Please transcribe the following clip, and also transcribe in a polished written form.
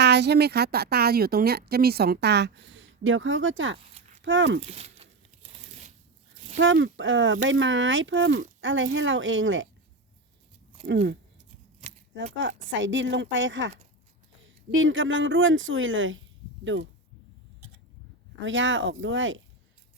ใช่ไหมคะตาอยู่ตรงเนี้ยจะมีสองตา เดี๋ยวเขาก็จะเพิ่มใบไม้เพิ่มอะไรให้เราเองแหละ แล้วก็ใส่ดินลงไปค่ะ ดินกำลังร่วนซุยเลย ดู เอาหญ้าออกด้วย